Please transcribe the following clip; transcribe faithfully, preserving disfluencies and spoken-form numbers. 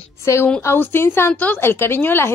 Según Agustín Santos, el cariño de la